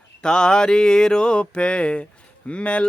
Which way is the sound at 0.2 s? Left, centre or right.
Centre.